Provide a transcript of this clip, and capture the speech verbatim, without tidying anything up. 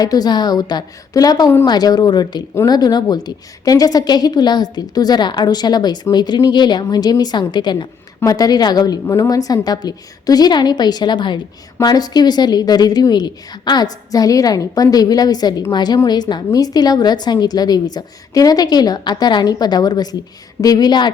तुझा हा अवतार? तुला पाहून माझ्यावर ओरडतील, उन्हा दुनं बोलतील, त्यांच्या सख्याही तुला हसतील. तू जरा आडोशाला बैस. मैत्रिणी गेल्या म्हणजे मी सांगते त्यांना. म्हातारी रागावली, मनोमन संतापली. तुझी राणी पैशाला भाळली, माणुसकी विसरली, दरिद्री मेली. आज झाली राणी, पण देवीला विसरली. माझ्यामुळेच ना. मीच तिला व्रत सांगितलं देवीचं, तिनं ते केलं. आता राणी पदावर बसली. देवीला.